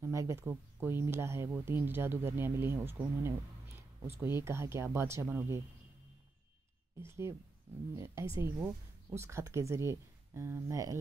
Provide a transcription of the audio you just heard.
Macbeth को कोई मिला है, वो तीन जादूगरनियाँ मिली हैं उसको, उन्होंने उसको ये कहा कि आप बादशाह बनोगे। इसलिए ऐसे ही वो उस ख़त के ज़रिए।